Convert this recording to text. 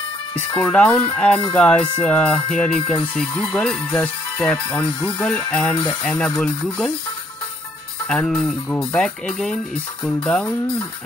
Scroll down and guys, here you can see Google. Just tap on Google and enable Google and go back again, scroll down.